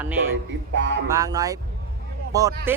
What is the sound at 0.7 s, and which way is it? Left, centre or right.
Music, right.